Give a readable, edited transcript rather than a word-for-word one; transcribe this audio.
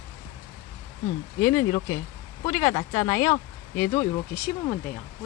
얘는 이렇게 뿌리가 났잖아요. 얘도 이렇게 심으면 돼요.